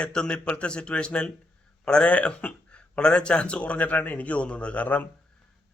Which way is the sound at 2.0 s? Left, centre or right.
Left.